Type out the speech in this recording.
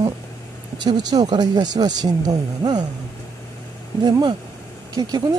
中部地方から東はしんどいわな。で、まあ、結局ね、